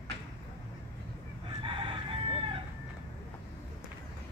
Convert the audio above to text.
(no speech)